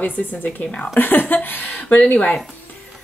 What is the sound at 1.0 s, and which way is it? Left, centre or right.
Speech, left.